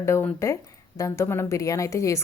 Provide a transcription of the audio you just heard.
ఉంటే దాంతో మనం బిర్యానీ అయితే.